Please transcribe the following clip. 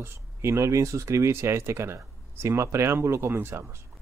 Y no olviden suscribirse a este canal. Sin más preámbulo, comenzamos.